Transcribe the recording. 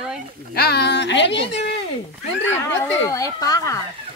Ah, allá viene, ve. Henry, espérate. Es paja.